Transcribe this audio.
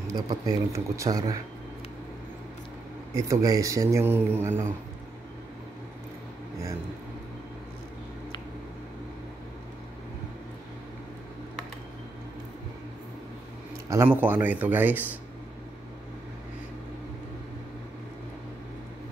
Dapat mayroon tong kutsara. Ito guys, yan yung ano. Yan. Alam mo kung ano ito guys?